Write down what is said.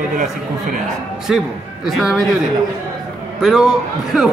De la circunferencia. Sí, pues, esa es mi teoría. Pero.